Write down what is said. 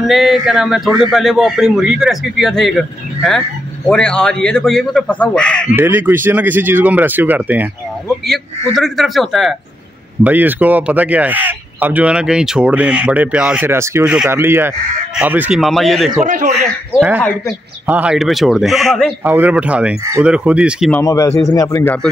हमने क्या नाम है, थोड़ी देर पहले वो अपनी मुर्गी को रेस्क्यू किया था एक है, और आज ये देखो, ये भी तो फंसा हुआ है। डेली किसी ना किसी चीज़ को हम रेस्क्यू करते हैं। वो ये कुदरत की तरफ से होता है। भाई इसको पता क्या है, अब जो है ना कहीं छोड़ दें, बड़े प्यार से रेस्क्यू जो कर लिया है। अब इसकी मामा ये देखो, छोड़ दें, हैं? हाइट पे। हाँ, हाइट पे छोड़ दें। उधर बैठा दें। हाँ, उधर बैठा दें, उधर खुद ही इसकी मामा। वैसे इसने अपने घर तो।